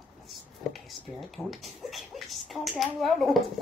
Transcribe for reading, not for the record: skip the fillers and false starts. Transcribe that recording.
Okay, Spirit, can we just calm down? I don't know.